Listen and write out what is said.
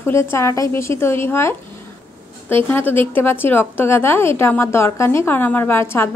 ফুলের চারাটাই বেশি তৈরি হয়। তো এখানে তো দেখতে পাচ্ছি রক্তগাঁদা, এটা আমার দরকার নেই, কারণ আমার ছাদ।